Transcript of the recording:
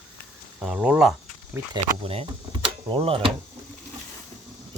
롤러 밑에 부분에 롤러를.